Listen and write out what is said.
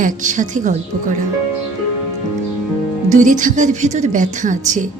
একসাথে গল্প করা। দূরে থাকার ভেতর ব্যথা আছে।